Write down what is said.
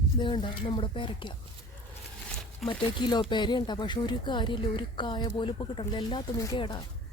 ഇത് കണ്ട നമ്മുടെ പേരയ്ക്ക, മറ്റേ കിലോ പേരയുണ്ട. പക്ഷെ ഒരു കാര്യമില്ല, ഒരു കായ പോലും ഇപ്പോൾ കിട്ടണില്ല, എല്ലാത്തിനും കേടാ.